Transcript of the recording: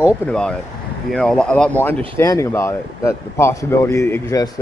Open about it, you know, a lot more understanding about it, that the possibility exists.